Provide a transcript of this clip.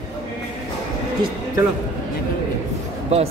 चलो। बस।